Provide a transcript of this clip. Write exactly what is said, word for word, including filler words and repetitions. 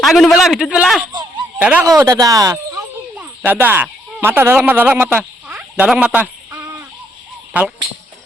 আগুন বলা, ভিতৰত বলা। দাদা কো, দাদা, দাদা মাতা, দাদাক মাতা, দাদাক মাতা, দাদাক মাতা। ভাল।